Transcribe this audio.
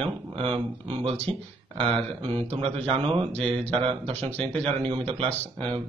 বলছি। আর তোমরা তো জানো যে যারা দশম শ্রেণীতে যারা নিয়মিত ক্লাস